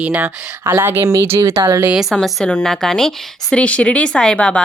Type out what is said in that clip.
అలాగే మీ జీవితాలలో ఏ సమస్యలున్నా కానీ శ్రీ షిరిడి సాయిబాబా.